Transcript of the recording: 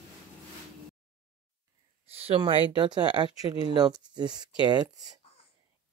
So my daughter actually loved this skirt.